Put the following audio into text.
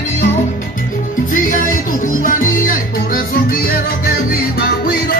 Sigue ahí tu cubanía y por eso quiero que viva Güiro.